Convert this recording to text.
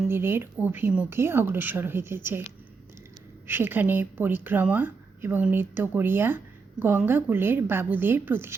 মন্দিরের অভিমুখে অগ্রসর হইতেছে। সেখানে পরিক্রমা এবং নৃত্য করিয়া গঙ্গাকূলের বাবুদের প্রতি।